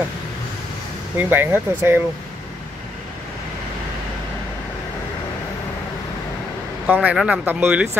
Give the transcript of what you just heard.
Nguyên bản hết theo xe luôn. Con này nó nằm tầm 10 lít.